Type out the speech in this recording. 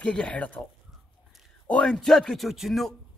Xidhato oo aynu jaadka joojinno.